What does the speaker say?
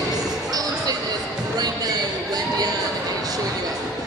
All I'm saying is, right now, Wendy Ann is showing you up.